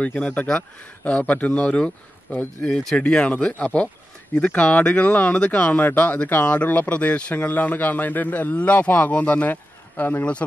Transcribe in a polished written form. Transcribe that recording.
ഉപയോഗിക്കാനായിട്ടൊക്കെ പറ്റുന്ന ഒരു ചെടിയാണിത്. അപ്പോൾ ഇത് കാടുകളിലാണിത് കാണാനായിട്ടാ. ഇത് കാടുള്ള പ്രദേശങ്ങളിലാണ് കാണുന്നത്. അതിന്റെ എല്ലാ ഭാഗവും തന്നെ നിങ്ങൾ.